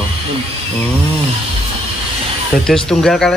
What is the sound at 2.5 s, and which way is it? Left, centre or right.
Speech, centre.